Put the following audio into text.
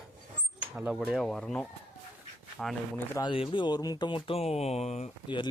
நல்லபடியாக வரணும். ஆணை முன்னிட்டு அது எப்படி ஒரு முட்டை மட்டும்.